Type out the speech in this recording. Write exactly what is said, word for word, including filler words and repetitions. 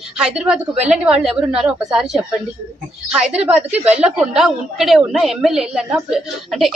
హైదరాబాద్ కు వెళ్ళని వాళ్ళు ఎవరున్నారో ఒకసారి చెప్పండి. హైదరాబాద్ కి వెళ్లకుండా ఇక్కడే ఉన్న ఎమ్మెల్యేలన్నా అంటే.